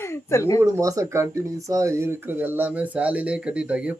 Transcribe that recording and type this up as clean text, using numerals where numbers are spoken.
3 மாசம் கண்டினியூஸா இருக்கிறது எல்லாமே சேலையிலே கட்டிட்டாங்க.